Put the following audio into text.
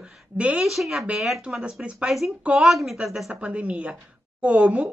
deixa em aberto uma das principais incógnitas dessa pandemia: como